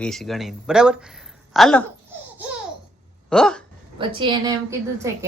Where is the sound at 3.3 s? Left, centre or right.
Centre.